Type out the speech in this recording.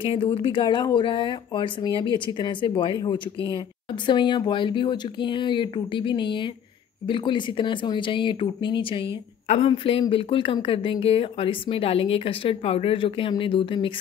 दूध भी गाढ़ा हो रहा है और सेवइयाँ भी अच्छी तरह से बॉयल हो चुकी हैं। अब सेवइयाँ बॉयल भी हो चुकी हैं, ये टूटी भी नहीं है, बिल्कुल इसी तरह से होनी चाहिए, ये टूटनी नहीं चाहिए। अब हम फ्लेम बिल्कुल कम कर देंगे और इसमें डालेंगे कस्टर्ड पाउडर जो कि हमने दूध में मिक्स।